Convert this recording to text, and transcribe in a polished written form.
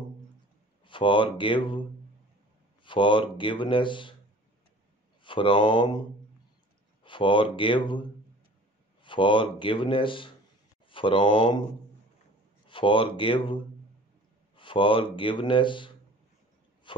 Forgive, forgiveness, from, forgive, forgiveness, from, forgive, forgiveness.